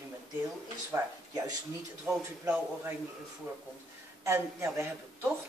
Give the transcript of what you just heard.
Monumenteel is, waar juist niet het rood, wit, blauw, oranje in voorkomt. En ja, we hebben toch